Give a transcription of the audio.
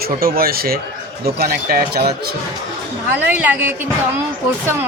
ছোট বয়সে দোকান একটা চালাচ্ছে। ভালোই লাগে, কিন্তু আমি পরিশ্রম।